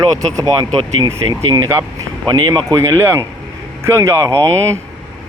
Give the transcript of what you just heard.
โรจน์ทศพรตัวจริงเสียงจริงนะครับ วันนี้มาคุยกันเรื่องเครื่องหยอดของ